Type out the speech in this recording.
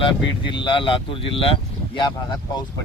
बीड जिल्हा, लातूर जिल्हा या भागात पाऊस पडेल.